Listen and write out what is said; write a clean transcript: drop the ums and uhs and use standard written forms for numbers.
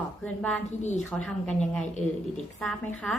เพื่อนบ้านที่ดีเขาทำกันยังไงเอ่ยเด็กๆทราบไหมคะ?